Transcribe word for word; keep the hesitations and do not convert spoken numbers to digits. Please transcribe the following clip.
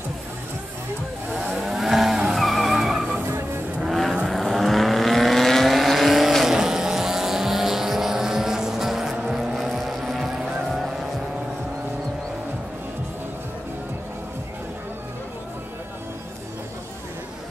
(no speech)